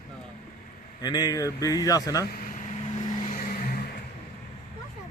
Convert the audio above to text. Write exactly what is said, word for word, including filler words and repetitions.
এনে বীজ আছে না?